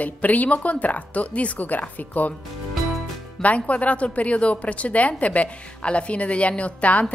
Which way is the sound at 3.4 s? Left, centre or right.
Left.